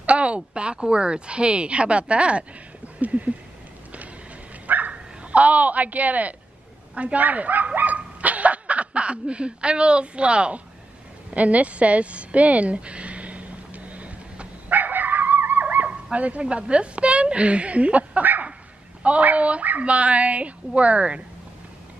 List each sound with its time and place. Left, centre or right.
0.0 s speech: right
4.6 s bow-wow: right
7.0 s speech: right
11.3 s a sound: right
19.0 s speech: right